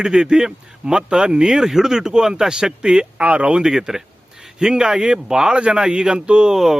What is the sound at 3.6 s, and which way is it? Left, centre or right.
Speech, centre.